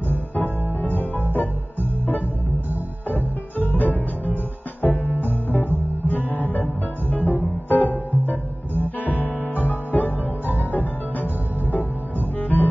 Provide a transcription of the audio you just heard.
(no speech)